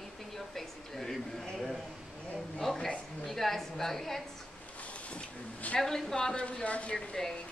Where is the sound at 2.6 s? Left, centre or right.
Centre.